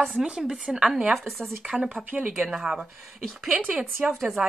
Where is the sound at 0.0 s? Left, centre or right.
Centre.